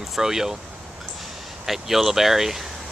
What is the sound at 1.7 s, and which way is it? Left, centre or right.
Speech, centre.